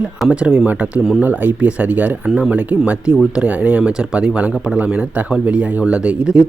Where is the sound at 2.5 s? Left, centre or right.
Centre.